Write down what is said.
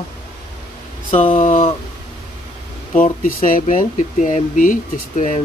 So 47, 50 MB, 62.